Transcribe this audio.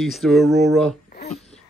Easter, Aurora.